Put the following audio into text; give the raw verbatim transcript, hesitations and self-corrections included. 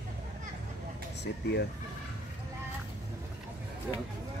Xe tia.